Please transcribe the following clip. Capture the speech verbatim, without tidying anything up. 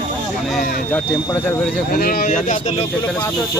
মানে যা টেম্পারেচার বেড়েছে, কোনদিন বিয়াল্লিশ, কোনদিন তেতাল্লিশ, কোনদিন।